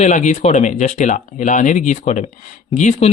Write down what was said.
ఇలా గీసుకోవడమే, జస్ట్ ఇలా ఇలా అనేది గీసుకోవడమే. గీసుకుని.